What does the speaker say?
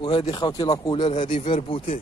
وهذه خوتي la couleur هذه vert bouteille.